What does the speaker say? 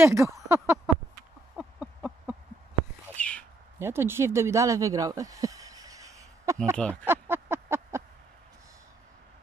Patrz. Ja to dzisiaj w Domidale wygrał. No tak.